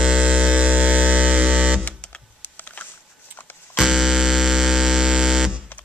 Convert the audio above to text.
(no speech)